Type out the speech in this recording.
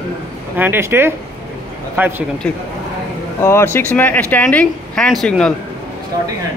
And stay 5 second, ठीक। और 6 में standing hand signal. Starting hand.